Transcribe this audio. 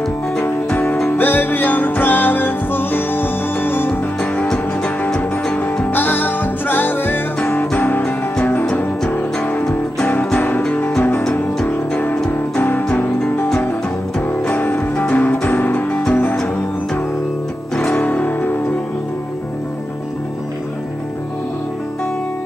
Baby, I'm a driving fool. I'm a driving.